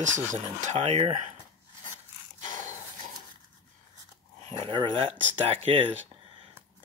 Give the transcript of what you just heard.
This is an entire, whatever that stack is.